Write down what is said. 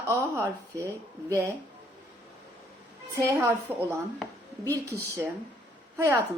A harfi ve T harfi olan bir kişi hayatında.